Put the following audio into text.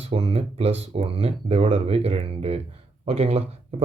1 plus 1 divided by 2. ஓகேங்களா? இப்போ.